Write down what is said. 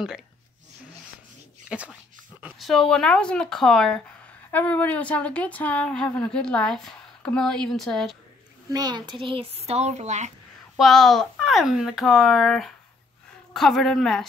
Great. It's fine. So when I was in the car, everybody was having a good time, having a good life. Camilla even said, "Man, today is so relaxing." Well, I'm in the car, covered in mess.